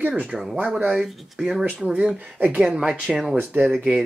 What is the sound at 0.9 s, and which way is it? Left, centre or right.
Speech, centre.